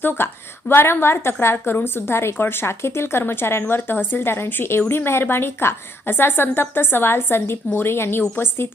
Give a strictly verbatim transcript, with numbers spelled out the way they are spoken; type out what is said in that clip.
का? वारंवार तक्रार करून सुद्धा रेकॉर्ड शाखेतील कर्मचाऱ्यांवर तहसीलदारांची एवढी मेहरबानी का, असा संतप्त सवाल संदीप मोरे यांनी उपस्थित.